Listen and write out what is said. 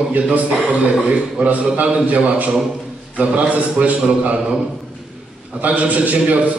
Jednostek podległych oraz lokalnym działaczom za pracę społeczno-lokalną, a także przedsiębiorcom.